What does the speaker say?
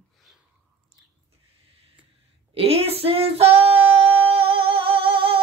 Isis.